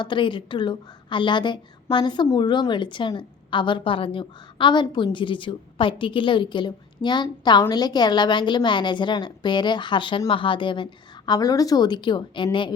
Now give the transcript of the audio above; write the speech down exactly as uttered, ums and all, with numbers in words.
മാത്രമേ ഇരുട്ടുള്ളൂ. അല്ലാതെ മനസ്സ് മുഴുവൻ വെളിച്ചാണ്, അവർ പറഞ്ഞു. അവൻ പുഞ്ചിരിച്ചു. പറ്റിക്കില്ല ഒരിക്കലും. ഞാൻ ടൗണിലെ കേരള ബാങ്കിലെ മാനേജരാണ്. പേര് ഹർഷൻ മഹാദേവൻ. അവളോട് ചോദിക്കോ എന്നെ.